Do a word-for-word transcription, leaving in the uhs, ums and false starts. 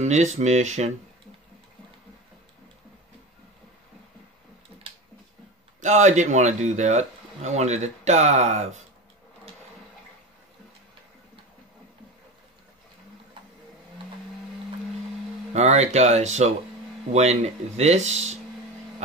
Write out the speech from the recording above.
This mission. Oh, I didn't want to do that. I wanted to dive. Alright guys, so when this